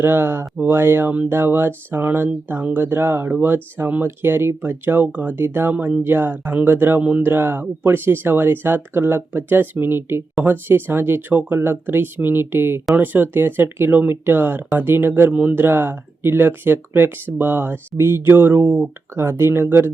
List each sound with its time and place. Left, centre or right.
0.0 s speech: right